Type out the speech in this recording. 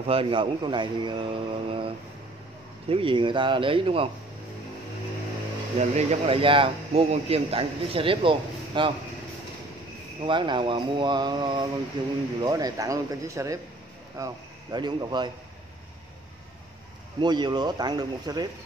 Phê ngồi uống chỗ này thì thiếu gì người ta để ý đúng không? Dành riêng cho các đại gia mua con chim tặng chiếc xe ríp luôn, thấy không? Có bán nào mà mua con chim diều lửa này tặng luôn cho chiếc xe ríp, thấy không? Để đi uống cà phê. Mua diều lửa tặng được một xe ríp.